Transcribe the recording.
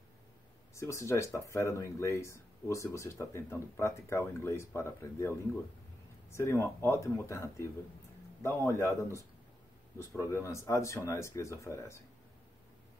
Se você já está fera no inglês ou se você está tentando praticar o inglês para aprender a língua, seria uma ótima alternativa dar uma olhada nos programas adicionais que eles oferecem.